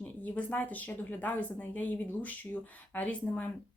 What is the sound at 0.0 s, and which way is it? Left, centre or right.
Speech, centre.